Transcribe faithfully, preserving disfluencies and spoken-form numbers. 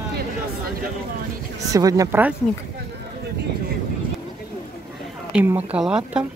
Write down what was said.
Сегодня праздник Иммаколата.